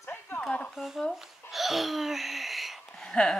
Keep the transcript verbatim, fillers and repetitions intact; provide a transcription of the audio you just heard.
You got a boo-boo?